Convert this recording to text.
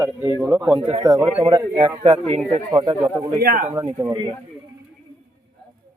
আর এইগুলো 50 টাকা করে। তোমরা একটা, তিনটে, ছটা, যতগুলো ইচ্ছে তোমরা নিতে পারবে।